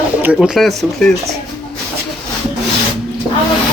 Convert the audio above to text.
উতলে যাচ্ছে, উতলে যাচ্ছে।